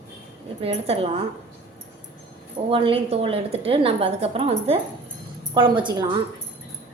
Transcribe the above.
இப்படி எடுத்துடலாம். ஒவ்வொன்றுலேயும் தோல் எடுத்துகிட்டு நம்ம அதுக்கப்புறம் வந்து குழம்பு வச்சுக்கலாம்.